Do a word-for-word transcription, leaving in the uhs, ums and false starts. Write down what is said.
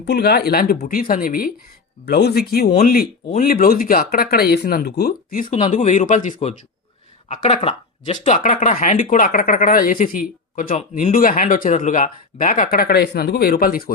సింపుల్గా ఇలాంటి బుటీస్ అనేవి బ్లౌజ్కి ఓన్లీ ఓన్లీ బ్లౌజ్కి అక్కడక్కడ వేసినందుకు తీసుకున్నందుకు వెయ్యి రూపాయలు తీసుకోవచ్చు. అక్కడక్కడ జస్ట్ అక్కడక్కడ హ్యాండ్కి కూడా అక్కడక్కడక్కడ వేసేసి కొంచెం నిండుగా హ్యాండ్ వచ్చేటట్లుగా బ్యాక్ అక్కడక్కడ వేసినందుకు వెయ్యి రూపాయలు తీసుకోవచ్చు.